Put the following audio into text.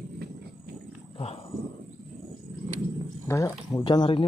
Udah ya, hujan hari ini.